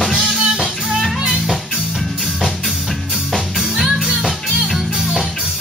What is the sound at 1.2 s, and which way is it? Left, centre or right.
Music, centre.